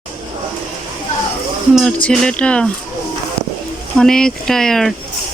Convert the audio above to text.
আমার ছেলেটা অনেক টায়ার্ড।